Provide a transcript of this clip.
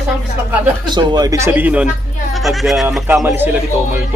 So, ibig sabihin nun, pag magkamali sila dito, may